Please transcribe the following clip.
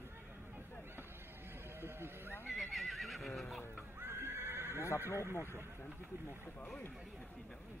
Il y a un petit coup de manchon. C'est un petit coup de manchon.